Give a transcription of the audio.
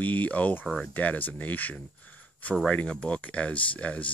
We owe her a debt as a nation for writing a book as